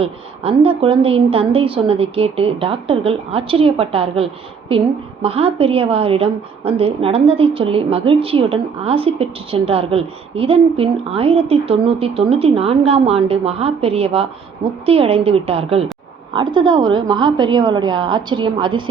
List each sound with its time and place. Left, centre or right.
0.0 s a woman's voice: right